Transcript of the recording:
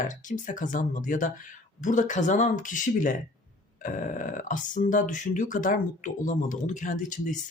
Kimse kazanmadı ya da burada kazanan kişi bile aslında düşündüğü kadar mutlu olamadı. Onu kendi içinde.